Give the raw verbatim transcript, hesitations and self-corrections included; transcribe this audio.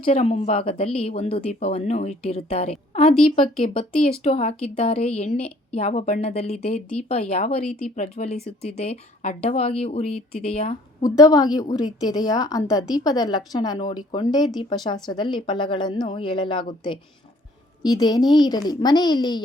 ಮುಂಭಾಗದಲ್ಲಿ ಒಂದು ದೀಪವನ್ನು ಇಟ್ಟಿರುತ್ತಾರೆ. ಆ ದೀಪಕ್ಕೆ ಬತ್ತಿ ಎಷ್ಟು ಹಾಕಿದ್ದಾರೆ, ಎಣ್ಣೆ ಯಾವ ಬಣ್ಣದಲ್ಲಿದೆ, ದೀಪ ಯಾವ ರೀತಿ ಪ್ರಜ್ವಲಿಸುತ್ತಿದೆ, ಅಡ್ಡವಾಗಿ ಉರಿಯುತ್ತಿದೆಯಾ, ಉದ್ದವಾಗಿ ಉರಿಯುತ್ತಿದೆಯಾ ಅಂತ ದೀಪದ ಲಕ್ಷಣ ನೋಡಿಕೊಂಡೇ ದೀಪಶಾಸ್ತ್ರದಲ್ಲಿ ಫಲಗಳನ್ನು ಹೇಳಲಾಗುತ್ತೆ. ಇದೇನೇ ಇರಲಿ, ಮನೆಯಲ್ಲಿ.